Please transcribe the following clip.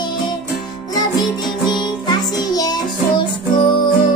Lebih tinggi kasih Yesusku.